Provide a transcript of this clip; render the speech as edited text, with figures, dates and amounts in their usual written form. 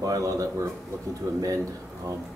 Bylaw that we're looking to amend.